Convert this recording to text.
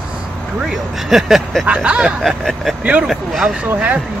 Grill. Beautiful. I was so happy.